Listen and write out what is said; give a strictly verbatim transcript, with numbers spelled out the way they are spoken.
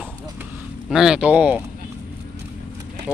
Nih tuh.